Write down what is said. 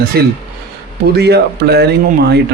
മനസ്സിൽ പുതിയ പ്ലാനിങ്ങുമായിട്ടാണ്.